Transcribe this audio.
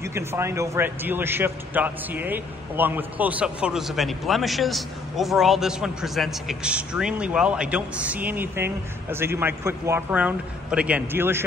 You can find over at dealershift.ca, along with close-up photos of any blemishes. Overall, this one presents extremely well. I don't see anything as I do my quick walk around, but again,